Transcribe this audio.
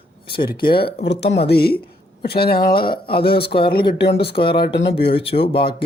ശരിക്ക് വൃത്തം മതി, പക്ഷേ ഞങ്ങൾ അത് സ്ക്വയറിൽ കിട്ടിയോണ്ട് സ്ക്വയറായിട്ട് തന്നെ ഉപയോഗിച്ചു. ബാക്കി.